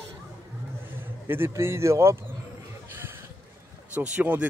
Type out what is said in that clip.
Il y a des pays d'Europe qui sont surendettés.